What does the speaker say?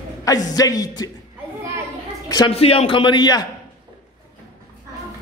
الزيت. شمسية أم قمرية؟